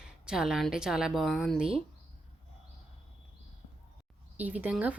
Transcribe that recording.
చాలా అంటే చాలా బాగుంది. ఈ విధంగా.